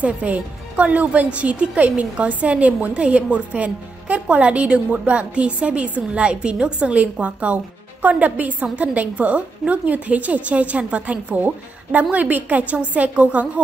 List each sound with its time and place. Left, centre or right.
0.0 s a woman's voice: right